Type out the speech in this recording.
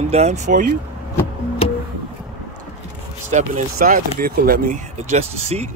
Done for you. Stepping inside the vehicle, let me adjust the seat.